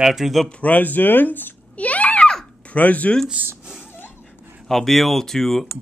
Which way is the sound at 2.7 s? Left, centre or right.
Left.